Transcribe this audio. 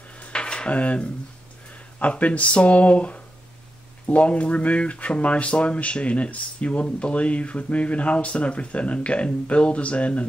I've been so long removed from my sewing machine, it's, you wouldn't believe, with moving house and everything and getting builders in.